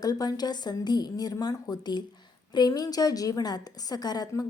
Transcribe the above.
प्रकल्पांच्या संधी निर्माण होतील. प्रेमींच्या जीवनात सकारात्मक.